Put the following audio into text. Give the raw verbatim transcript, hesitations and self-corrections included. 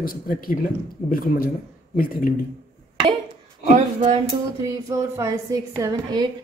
Subscribe किए बिना बिल्कुल मत जाना। मिलते हैं अगली वीडियो। और one two three four five six seven eight.